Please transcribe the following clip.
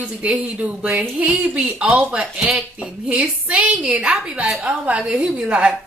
Music that he do, but he be overacting his singing. I be like, oh my god, he be like.